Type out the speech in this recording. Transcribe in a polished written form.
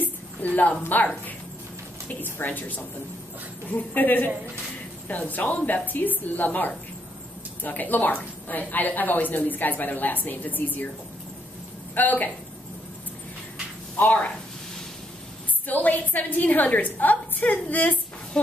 Lamarck. I think he's French or something. Jean-Baptiste Lamarck. Okay, Lamarck. I've always known these guys by their last names. It's easier. Okay. All right. Still late 1700s. Up to this